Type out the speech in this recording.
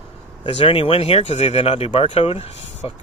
Is there any win here? Because they did not do barcode? Fuck.